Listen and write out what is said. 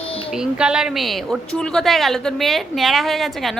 Pink colour মেয়ে। ওর চুল কোথায় গেল? তোর মেয়ে ন্যাড়া হয়ে গেছে কেন?